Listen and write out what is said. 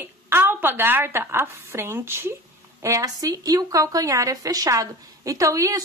A alpargata, a frente é assim e o calcanhar é fechado. Então, isso.